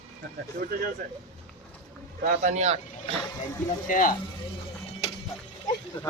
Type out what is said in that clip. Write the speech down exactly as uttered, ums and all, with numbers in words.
सात आणि आठ. त्यांची लक्ष.